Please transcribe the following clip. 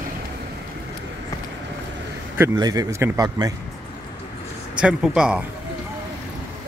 Couldn't leave it, it was going to bug me. Temple Bar.